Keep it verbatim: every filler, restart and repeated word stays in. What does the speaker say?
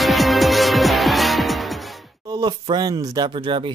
Hello friends, Dapper Draby.